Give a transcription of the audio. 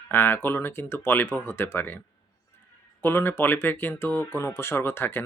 কোলনে কিন্তু পলিপও হতে পারে। কোলনে পলিপের কিন্তু কোনো উপসর্গ থাকে না।